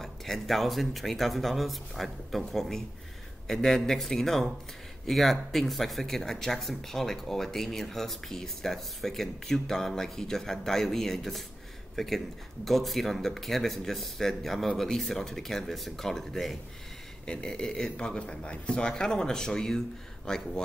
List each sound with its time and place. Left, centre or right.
0.0 s a man's voice: centre
17.3 s a man's voice: centre